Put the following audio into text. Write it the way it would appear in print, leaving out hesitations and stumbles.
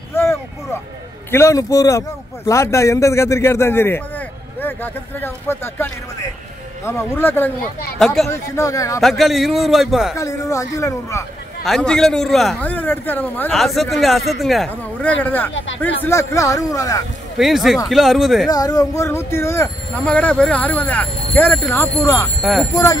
Kilo 30 ரூபா. Kilo 30 ரூபா. பிளாட்டா எந்த கத்திரிக்காய் எடுத்தாலும் சரி. கத்திரிக்காய் 30, தக்காளி 20. ஆமா, உருளைக்கிழங்கு சின்ன வெங்காயம் தக்காளி 20 ரூபாய். இப்போ தக்காளி 20 ரூபா, 5 கிலோ 100 ரூபா. 5 கிலோ 100 ரூபா. மதுரை எடுத்தா நம்ம மதுரை அசத்துங்க அசத்துங்க. ஆமா, ஒரே கடை தான். பீன்ஸ் எல்லாம் கிலோ 60 ரூபா தான். Beans kilo 60. கிலோ 60. உங்க ஊர் 120, நம்ம கடை வெறும் 60. கேரட் 40 ரூபா, 30 ரூபா.